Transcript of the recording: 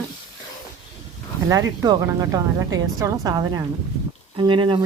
എല്ലാവരും ഇട്ട് നോക്കണം കേട്ടോ, നല്ല ടേസ്റ്റുള്ള സാധനമാണ്. അങ്ങനെ നമ്മൾ.